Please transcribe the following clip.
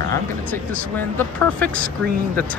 I'm going to take this win. The perfect screen, the